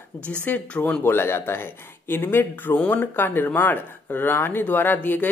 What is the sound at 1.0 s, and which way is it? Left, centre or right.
Speech, left.